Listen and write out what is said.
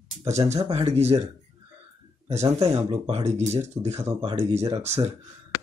पहचान पहाड़ी गीजर? पहचानते हैं आप लोग पहाड़ी गीजर? तो दिखाता हूँ पहाड़ी गीजर। अक्सर।